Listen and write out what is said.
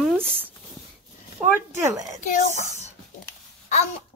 Or Dylan's?